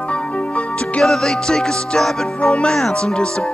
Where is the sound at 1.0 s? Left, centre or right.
Centre.